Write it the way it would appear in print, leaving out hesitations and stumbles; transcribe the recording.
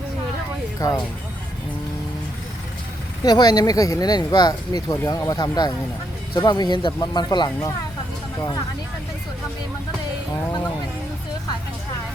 มือถ้าบ่เห็น ครับ เนี่ยพ่อแอนยังไม่เคยเห็นเลยนะนี่ว่ามีถั่วเหลืองเอามาทำได้อย่างนี้นะส่วนมากมีเห็นแต่มันฝรั่งเนาะ ใช่ค่ะมีแต่มันฝรั่งอันนี้เป็นสูตรทำเองมันก็เลย อ๋อ มันต้องเป็นซื้อขายแฟรนไชส์